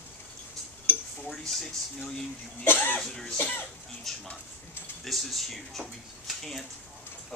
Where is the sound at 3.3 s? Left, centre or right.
Left.